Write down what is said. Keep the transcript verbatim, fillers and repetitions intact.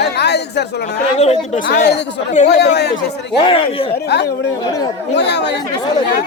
நான் எதுக்கு சார் சொல்லணும்? அப்புறம் என்ன வைத்து பேசுற? நான் எதுக்கு சொல்றேன்? போயா வாயான்னு பேசுறீங்க. போயா நீ. போயா வாயான்னு பேசுறீங்க.